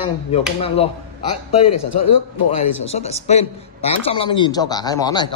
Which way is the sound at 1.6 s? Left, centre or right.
Left.